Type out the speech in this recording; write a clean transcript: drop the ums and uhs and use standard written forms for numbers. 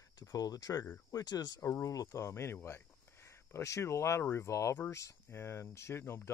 to pull the trigger, which is a rule of thumb anyway. But I shoot a lot of revolvers, and shooting them